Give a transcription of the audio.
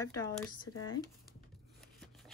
$5 today.